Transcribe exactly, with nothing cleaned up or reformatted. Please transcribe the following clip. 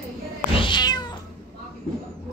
(no speech)